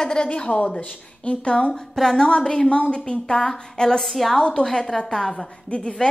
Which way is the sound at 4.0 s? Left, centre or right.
Centre.